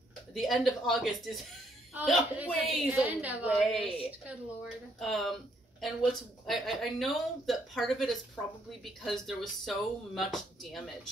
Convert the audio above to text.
The end of August is Oh, ways end of away. August. Good Lord. And what's I know that part of it is probably because there was so much damage.